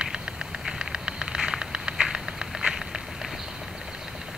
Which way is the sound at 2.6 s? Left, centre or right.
Centre.